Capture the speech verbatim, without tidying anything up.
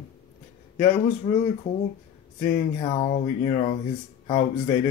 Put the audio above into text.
Yeah, it was really cool seeing how, you know, his how Zeta.